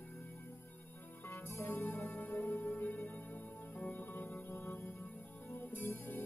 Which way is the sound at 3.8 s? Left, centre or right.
Left.